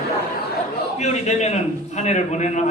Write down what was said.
12월이 되면은 한 해를 보내는.